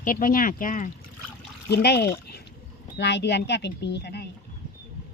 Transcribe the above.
เฮ็ดบ่ยากจ้า กินได้หลายเดือนจ้าเป็นปีก็ได้